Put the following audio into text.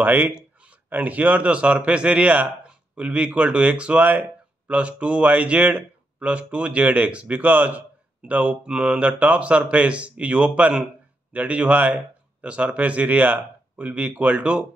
Height, and here the surface area will be equal to xy plus 2yz plus 2zx, because the top surface is open, that is why the surface area will be equal to